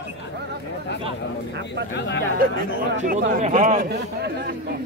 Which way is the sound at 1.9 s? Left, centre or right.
Left.